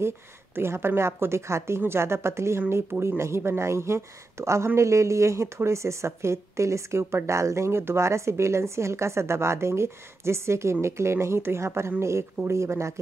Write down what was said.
तो यहाँ पर मैं आपको दिखाती हूँ, ज़्यादा पतली हमने पूड़ी नहीं बनाई है। तो अब हमने ले लिए हैं थोड़े से सफ़ेद तिल, इसके ऊपर डाल देंगे। दोबारा से बेलन से हल्का सा दबा देंगे जिससे कि निकले नहीं। तो यहाँ पर हमने एक पूड़ी ये बना के।